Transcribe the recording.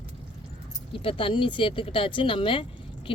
இப்போ தண்ணி சேர்த்துக்கிட்டாச்சு. நம்ம.